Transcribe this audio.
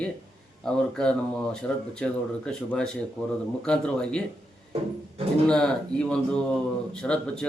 ಅವ್ರಕ ನಮ್ಮ ಶರತ್ ಬಚ್ಚೇಗೌಡರಕ್ಕೆ ಶುಭಾಶಯ ಕೋರೋದ್ರ ಮುಖಾಂತರವಾಗಿ ಇನ್ನು ಈ ಒಂದು ಶರತ್ ಬಚ್ಚೇ.